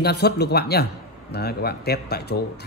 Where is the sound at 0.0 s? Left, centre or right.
Left.